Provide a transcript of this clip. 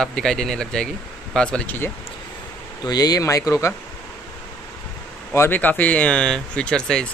दिखाई देने लग जाएगी पास वाली चीज़ें। तो यही है माइक्रो का, और भी काफ़ी फीचर्स है।